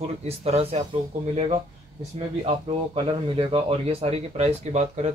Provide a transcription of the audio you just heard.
इस तरह से आप लोगों को मिलेगा। इसमें भी आप लोगों को कलर मिलेगा। और ये साड़ी की प्राइस की बात करें।